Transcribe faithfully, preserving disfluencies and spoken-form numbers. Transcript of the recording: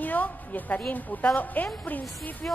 Y estaría imputado en principio.